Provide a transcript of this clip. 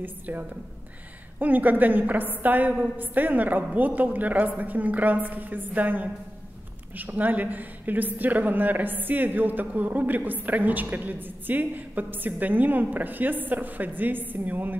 Здесь рядом. Он никогда не простаивал, постоянно работал для разных эмигрантских изданий. В журнале «Иллюстрированная Россия» вел такую рубрику «Страничка для детей» под псевдонимом профессор Фадей Семенович.